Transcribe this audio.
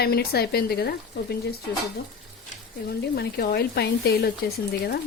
5 minutes అయిపోయింది కదా, open చేసి చూసేద్దాం. ఇదిగోండి, మనకి ఆయిల్ పైన తేలి వచ్చేసింది కదా.